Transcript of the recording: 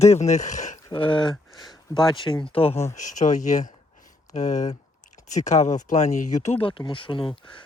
Дивних бачень того, що є цікаве в плані Ютуба, тому що, ну,